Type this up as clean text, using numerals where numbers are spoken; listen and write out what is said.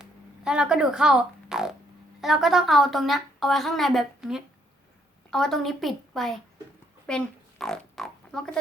แล้วเราก็ดูดเข้า แล้วเราก็ต้องเอาตรงเนี้ยเอาไว้ข้างในแบบนี้ เอาไว้ตรงนี้ปิดไป เป็น มันก็จะ